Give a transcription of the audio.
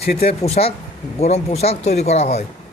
শীতের পোশাক, গরম পোশাক তৈরি করা হয়।